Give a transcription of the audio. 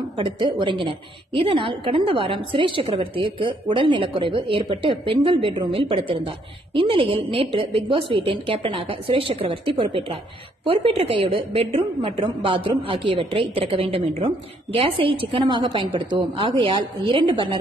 படுத்து உறங்கினர். இதனால் கடந்த வாரம் சுரேஷ் சக்கரவர்த்திக்கு உடல் நலக்குறைவு ஏற்பட்டு பெண்கள் பெட்ரூமில் படுத்திருந்தார். இந்நிலையில் நேற்று பிக்பாஸ் வீட்டின் கேப்டனாக சுரேஷ் சக்கரவர்த்தி பொறுப்பேற்றார். பொறுப்பேற்ற கையோடு பெட்ரூம் மற்றும் பாத்ரூம் ஆகியவற்றை திறக்க வேண்டும் என்றும், கேஸை சிக்கனமாக பயன்படுத்துவோம், ஆகையால் 2 பர்னர்.